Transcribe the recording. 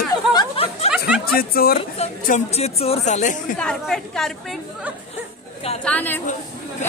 चमचे चोर, चमचे चोर साले. कार्पेट, कार्पेट छान आहे.